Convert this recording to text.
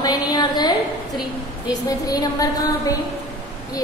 Many are there? 3. तो इसमें 3 number कहाँ पे? ये।